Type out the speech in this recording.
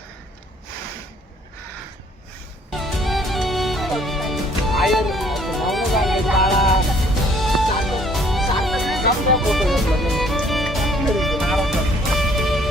Photo घेतला.